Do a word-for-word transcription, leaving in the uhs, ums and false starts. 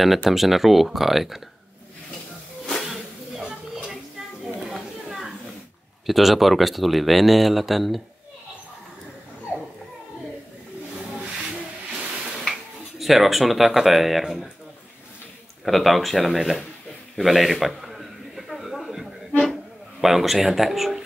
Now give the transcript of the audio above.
Tänne tämmöisenä ruuhka-aikana. Sitten osa porukasta tuli veneellä tänne. Seuraavaksi suunnataan Katajajärvelle. Katsotaan, onko siellä meille hyvä leiripaikka. Vai onko se ihan täys?